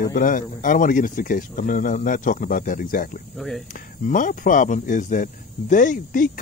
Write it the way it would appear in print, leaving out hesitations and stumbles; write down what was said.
But I don't want to get into the case. I mean, I'm not talking about that exactly. Okay. My problem is that they